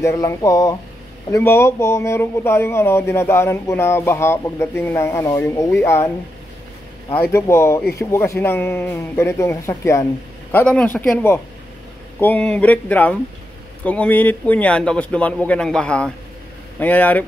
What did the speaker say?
Lang po. Halimbawa po, meron po tayong dinadaanan po na baha pagdating ng yung uwian. Ito po, issue po kasi ng ganitong sasakyan. Kahit anong sasakyan po. Kung brake drum, kung uminit po niyan tapos dumaan po kayo ng baha, nangyayari.